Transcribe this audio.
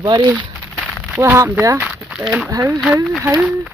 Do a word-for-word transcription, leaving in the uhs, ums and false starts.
Buddy, what happened there? Um, how, how, how?